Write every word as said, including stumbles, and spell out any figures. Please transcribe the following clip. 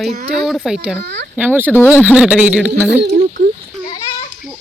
ഫൈറ്റോട് ഫൈറ്റാണ്. ഞാൻ കുറച്ച് ദൂരെ നിന്നാണ് കേട്ടോ വീഡിയോ എടുക്കുന്നത്.